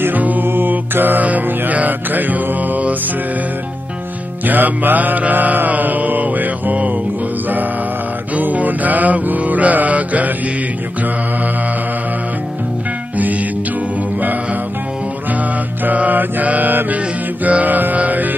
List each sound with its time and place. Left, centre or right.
0.0 s music: right
0.5 s mantra: right
4.5 s mantra: right
8.4 s mantra: right
15.8 s mantra: right